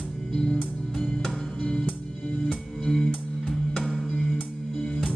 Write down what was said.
(no speech)